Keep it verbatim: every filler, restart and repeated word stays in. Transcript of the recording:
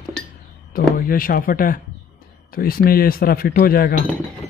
तो ये शाफ्ट है, तो इसमें ये इस तरह फिट हो जाएगा।